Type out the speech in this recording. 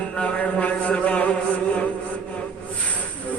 নামে ফয়সালা হয়েছে।